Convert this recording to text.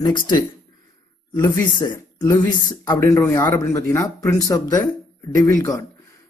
Next லுவிஸ் அப்படின்றவங்க யார் அப்படின்னு பார்த்தீங்கன்னா prince of the devil god.